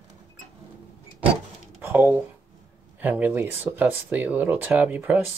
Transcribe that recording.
Pull and release. So that's the little tab you press.